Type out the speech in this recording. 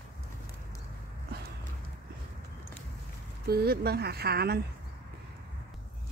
ปื๊ดเบิ่งหาขามัน